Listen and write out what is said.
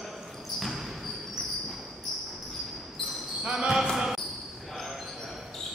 Timeout.